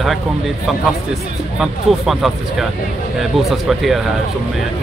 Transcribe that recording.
Det här kommer bli två fantastiska bostadskvarter här som är